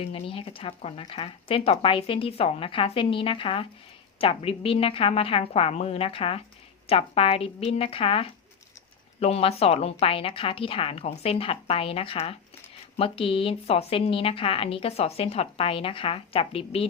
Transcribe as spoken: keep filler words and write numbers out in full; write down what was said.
ดึงอันนี้ให้กระชับก่อนนะคะ เส้นต่อไปเส้นที่สองนะคะ เส้นนี้นะคะ จับริบบิ้นนะคะ มาทางขวามือนะคะ จับปลายริบบิ้นนะคะ ลงมาสอดลงไปนะคะ ที่ฐานของเส้นถัดไปนะคะ เมื่อกี้สอดเส้นนี้นะคะ อันนี้ก็สอดเส้นถัดไปนะคะ จับริบบิ้น